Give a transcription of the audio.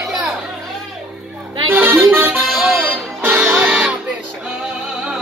Thank you, Jesus. All right now, Bishop.